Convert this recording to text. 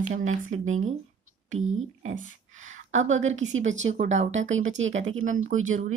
हम नेक्स्ट लिख देंगे PS। अब अगर किसी बच्चे को डाउट है, कई बच्चे ये कहते हैं कि मैम कोई ज़रूरी